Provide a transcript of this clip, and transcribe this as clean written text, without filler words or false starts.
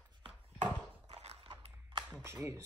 Oh, jeez.